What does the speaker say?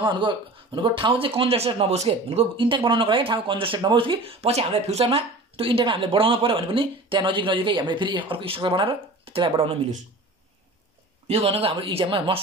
भनेको ठाउँ चाहिँ कन्जस्टेड नहोस् कि, भनेको इन्टेक बनाउनको लागि ठाउँ कन्जस्टेड नहोस् कि पछि हामीलाई फ्युचरमा त्यो इन्टेकलाई हामीले बढाउनु पऱ्यो भने पनि त्यहाँ नजिक नजिकै हामीले फेरि अर्को स्ट्रक्चर बनाएर त्यसलाई बढाउन मिलोस्। यो भनेको हाम्रो इक्जाममा मस्ट।